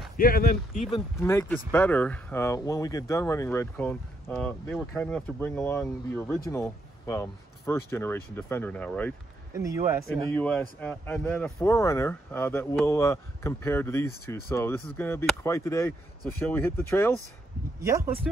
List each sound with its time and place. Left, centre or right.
0.2 s speech: left
1.2 s speech: centre
9.5 s speech: centre
10.1 s speech: centre
17.8 s speech: centre